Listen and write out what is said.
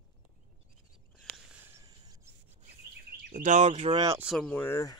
The dogs are out somewhere.